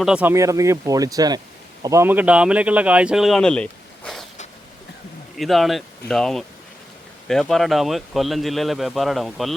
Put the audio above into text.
സമയമായിരുന്നെങ്കിൽ പൊളിച്ചേനെ. അപ്പോൾ നമുക്ക് ഡാമിലേക്കുള്ള കാഴ്ചകൾ കാണല്ലേ. ഇതാണ് ഡാം, പേപ്പാറ ഡാം, കൊല്ലം ജില്ലയിലെ പേപ്പാറ ഡാം. കൊല്ലം.